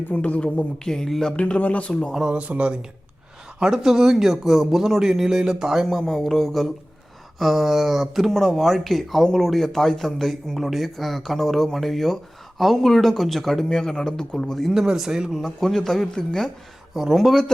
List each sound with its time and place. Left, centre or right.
0.1 s a man's voice: left
0.9 s speech: centre
1.4 s a man's voice: left
2.2 s speech: right
3.6 s a man's voice: centre
5.9 s speech: centre
8.3 s speech: centre
14.7 s a man's voice: centre
15.4 s speech: centre
16.9 s a man's voice: centre